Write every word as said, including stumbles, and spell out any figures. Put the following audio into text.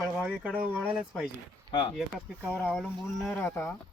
फळबागेकडे वळायलाच पाहिजे. हा. एका पिकावर अवलंबून न राहता.